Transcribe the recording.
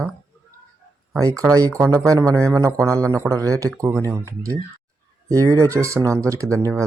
ఇక్కడ ఈ కొండపైన మనం ఏమైనా కొనాలన్నా కూడా రేట్ ఎక్కువగానే ఉంటుంది. ఈ వీడియో చేస్తున్న అందరికీ ధన్యవాదాలు.